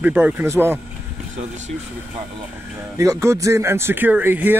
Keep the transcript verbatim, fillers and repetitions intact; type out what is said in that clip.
Be broken as well. So there seems to be quite a lot of... Um... You got goods in and security here.